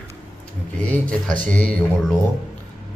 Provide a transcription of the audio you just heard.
여기 이제 다시 요걸로.